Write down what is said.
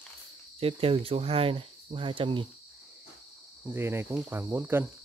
Tiếp theo hình số 2 này cũng 200.000. Dề này cũng khoảng 4 cân.